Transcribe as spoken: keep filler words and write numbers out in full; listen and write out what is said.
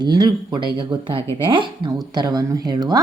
ಎಲ್ರಿಗೂ ಕೂಡ ಈಗ ಗೊತ್ತಾಗಿದೆ. ನಾವು ಉತ್ತರವನ್ನು ಹೇಳುವ.